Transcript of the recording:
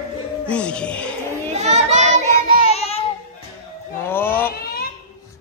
ゆずき。準優勝だったんだよね。おー。